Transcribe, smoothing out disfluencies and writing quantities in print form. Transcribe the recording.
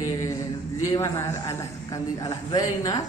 Llevan a las reinas.